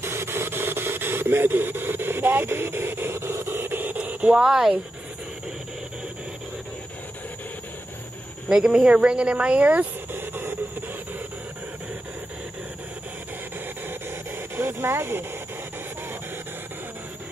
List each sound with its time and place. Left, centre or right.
0.0 s a sound: right; by 4.4 s centre
4.4 s speech: centre
8.5 s speech: centre; by 10.5 s right
13.8 s vehicle: right